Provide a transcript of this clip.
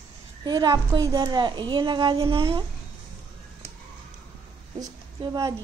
फिर आपको इधर ये लगा देना है। इसके बाद।